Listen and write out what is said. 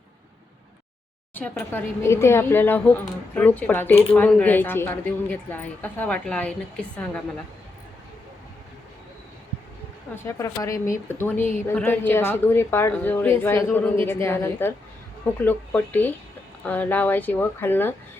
अशा प्रकारे मी इथे आपल्याला हुक लुक पट्टी जोडून घ्यायची. आकार देऊन घेतला आहे. कसा वाटला आहे नक्कीच सांगा मला. अशा प्रकारे मी दोन्ही नंतर हे असे दोन्ही पार्ट जॉईन करून घेतले आहेत. घेतल्यानंतर हुक लुक पट्टी लावायची व खालनं.